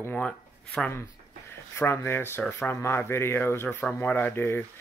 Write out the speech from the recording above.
Want from this or from my videos or from what I do.